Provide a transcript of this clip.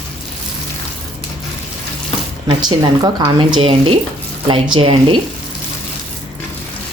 నచ్చిందనుకో comment చేయండి, like చేయండి.